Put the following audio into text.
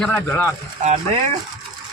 બધા ભેળા આવશે. હાર્દિક.